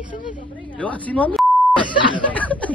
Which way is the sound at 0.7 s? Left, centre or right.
Centre.